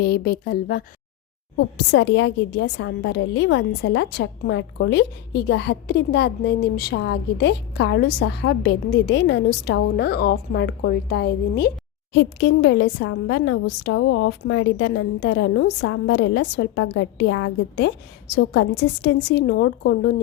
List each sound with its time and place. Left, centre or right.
0.0 s a woman's voice: left